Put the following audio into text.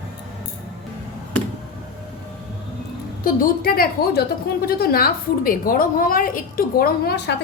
তো দুধটা দেখো যতক্ষণ পর্যন্ত না ফুটবে, গরম হওয়ার একটু গরম হওয়ার সাথে।